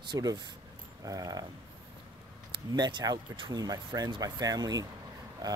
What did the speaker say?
Sort of met out between my friends, my family.